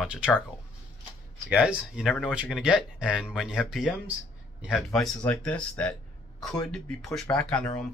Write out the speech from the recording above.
Bunch of charcoal. So guys, you never know what you're going to get, and when you have PMs, you have devices like this that could be pushed back on their own.